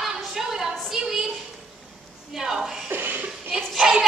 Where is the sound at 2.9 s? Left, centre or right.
Right.